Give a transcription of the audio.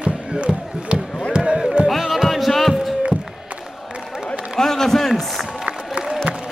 Eure Mannschaft, eure Fans.